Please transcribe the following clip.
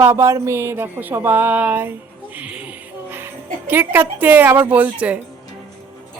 বাবার মেয়ে দেখো সবাই কেক কাটতে আবার বলছে।